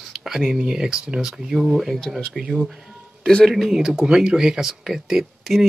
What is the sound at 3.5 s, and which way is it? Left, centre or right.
Speech, centre.